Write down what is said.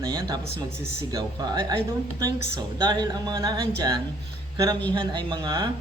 Na yan, tapos magsisigaw ka. I don't think so. Dahil ang mga naandyan, karamihan ay mga